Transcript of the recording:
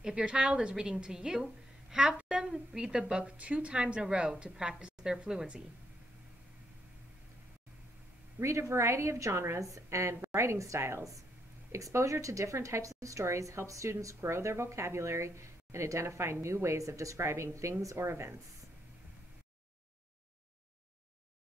If your child is reading to you, have them read the book 2 times in a row to practice their fluency. Read a variety of genres and writing styles. Exposure to different types of stories helps students grow their vocabulary and identify new ways of describing things or events.